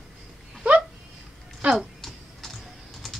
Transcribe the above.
What? Oh.